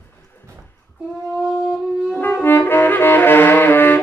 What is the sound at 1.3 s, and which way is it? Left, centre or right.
Wind instrument, centre.